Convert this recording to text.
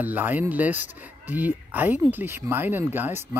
Allein lässt, die eigentlich meinen Geist,